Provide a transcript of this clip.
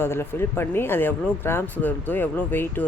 அதில் ஃபில் பண்ணி அது எவ்வளோ கிராம்ஸ் வருதோ, எவ்வளோ வெயிட்.